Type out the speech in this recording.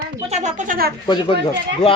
কোচা ধর, কোচা ধর। কচি কচি ধর।